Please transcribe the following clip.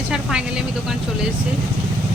আর finally আমি দোকান চলে এসেছি।